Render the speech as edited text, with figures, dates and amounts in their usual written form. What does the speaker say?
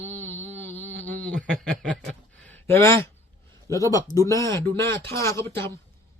ใช่ไหม แล้วก็แบบดูหน้าดูหน้าท่าเขาประจำ